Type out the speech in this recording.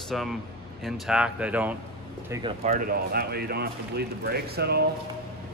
System intact. I don't take it apart at all. That way you don't have to bleed the brakes at all.